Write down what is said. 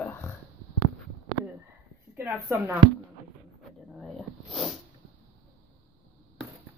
Ugh. She's gonna have some now. And I'll do some for dinner later.